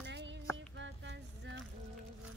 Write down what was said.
اثنين فكذبوهما.